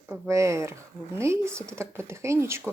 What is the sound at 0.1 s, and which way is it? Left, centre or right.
Speech, right.